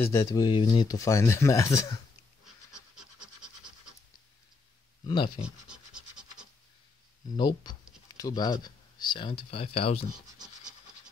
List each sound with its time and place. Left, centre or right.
0.0 s speech: centre
2.4 s scratch: centre
5.0 s speech: centre
5.4 s scratch: centre
7.2 s speech: centre